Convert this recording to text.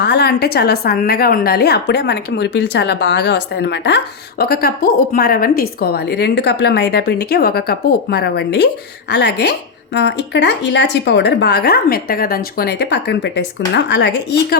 చాలా అంటే చాలా సన్నగా ఉండాలి, అప్పుడే మనకి మురిపిలు చాలా బాగా వస్తాయన్నమాట. ఒక కప్పు ఉప్మా రవ్వని తీసుకోవాలి. 2 కప్పుల మైదా పిండికి 1 కప్పు ఉప్మా రవ్వ అండి. అలాగే ఇక్కడ ఇలాచీ పౌడర్ బాగా మెత్తగా దంచుకొని అయితే పక్కన పెట్టేసుకుందాం. అలాగే ఈ